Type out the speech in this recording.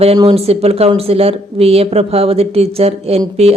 Municipal councillor VA. Prabhavati teacher, NP.